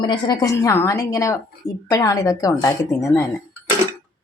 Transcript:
കോമ്പിനേഷനൊക്കെ ഞാനിങ്ങനെ ഇപ്പോഴാണ് ഇതൊക്കെ ഉണ്ടാക്കി തിന്നുന്നത് തന്നെ.